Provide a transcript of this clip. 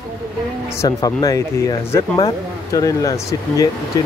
Sản phẩm này thì rất mát, cho nên là xịt nhện trên.